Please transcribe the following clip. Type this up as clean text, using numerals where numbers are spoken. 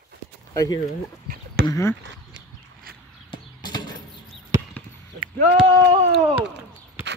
Right here, right? Mm-hmm. Let's go!